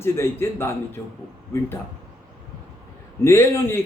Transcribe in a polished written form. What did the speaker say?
మంచిదైతే దాన్ని చెప్పు, వింటా. నేను నీ.